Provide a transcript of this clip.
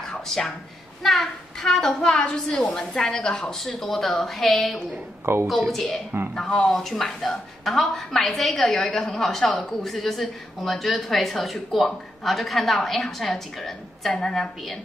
烤箱。那它的话就是我们在那个好市多的黑五购物节，然后去买的。然后买这个有一个很好笑的故事，就是我们就是推车去逛，然后就看到好像有几个人在那边。